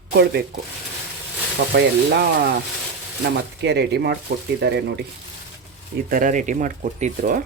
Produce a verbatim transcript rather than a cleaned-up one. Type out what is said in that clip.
ಕೊಡಬೇಕು. ಪಾಪ ಎಲ್ಲ ನಮ್ಮ ಅತ್ತಿಗೆ ರೆಡಿ ಮಾಡಿ ಕೊಟ್ಟಿದ್ದಾರೆ ನೋಡಿ, ಈ ಥರ ರೆಡಿ ಮಾಡಿ ಕೊಟ್ಟಿದ್ದರು.